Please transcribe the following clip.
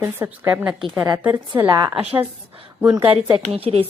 Subscribe नक्की करा. तर चला, अशाच गुणकारी चटणीची रेसिपी.